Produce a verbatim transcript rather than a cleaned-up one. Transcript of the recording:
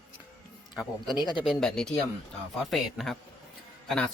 ครับผมตัวนี้ก็จะเป็นแบตลิเธียมฟอสเฟตนะครับ ขนาด